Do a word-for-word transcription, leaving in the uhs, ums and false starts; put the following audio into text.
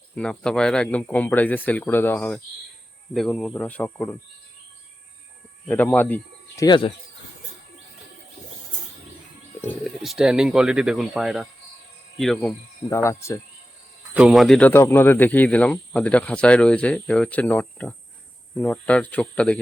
নাপ্তা পায়রা একদম কম প্রাইসে সেল করে দেওয়া হবে। দেখুন বন্ধুরা, শখ করুন। এটা মাদি, ঠিক আছে? স্ট্যান্ডিং কোয়ালিটি দেখুন পায়রা কীরকম দাঁড়াচ্ছে। তো মাদিটা তো আপনাদের দেখিয়ে দিলাম, মাদিটা খাঁচায় রয়েছে। এ হচ্ছে নটটা, নটটার চোখটা দেখে।